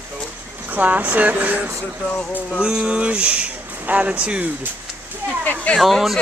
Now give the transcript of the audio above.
Classic luge attitude. Owned